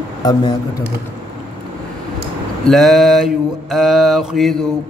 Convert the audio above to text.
अब मैं इकट्ठा पढ़ता। ला युआखिज़ुकुम।